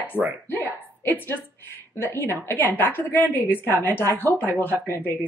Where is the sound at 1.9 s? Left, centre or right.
Left.